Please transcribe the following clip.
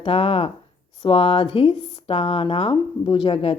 స్వాధిష్టానాంబుజగత.